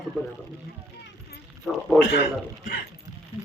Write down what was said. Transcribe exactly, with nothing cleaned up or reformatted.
पाऊस यायला लागला.